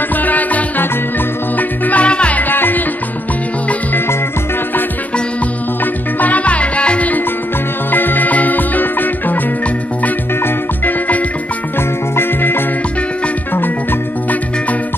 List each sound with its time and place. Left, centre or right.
0.2 s music: left
2.5 s music: left
6.1 s music: left
7.9 s music: left
12.2 s music: left